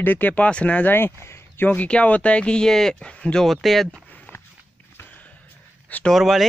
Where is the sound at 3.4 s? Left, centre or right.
Centre.